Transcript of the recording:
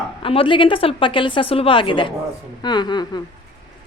ಮೊದಲಿಗಿಂತ ಸ್ವಲ್ಪ ಕೆಲಸ ಸುಲಭ ಆಗಿದೆ. ಹಾಂ ಹಾಂ ಹಾಂ.